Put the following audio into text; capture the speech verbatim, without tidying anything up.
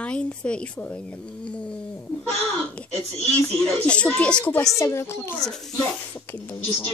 Nine thirty-four in the morning. It's easy. It'll He should be at school by seven o'clock. He's a fucking dumb. Just do.